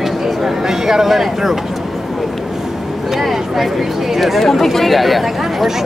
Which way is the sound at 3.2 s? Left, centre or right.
Centre.